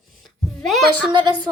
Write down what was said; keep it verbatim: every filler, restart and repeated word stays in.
Ve Başında ve